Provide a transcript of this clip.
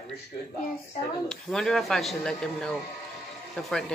I wonder if I should let them know the front